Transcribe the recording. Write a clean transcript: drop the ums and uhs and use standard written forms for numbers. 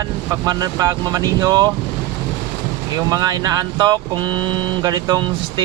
Pagmamaniho, yung mga inaantok kung ganitong sistema.